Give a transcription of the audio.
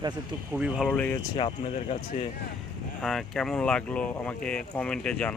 কাছে তো খুবই ভালো লেগেছে, আপনাদের কাছে কেমন লাগলো আমাকে কমেন্টে জানান।